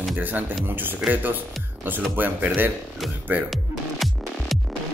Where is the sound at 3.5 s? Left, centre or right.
Centre.